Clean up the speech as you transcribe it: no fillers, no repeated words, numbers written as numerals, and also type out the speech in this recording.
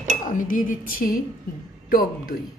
আমি দিয়ে দিচ্ছি টক দই।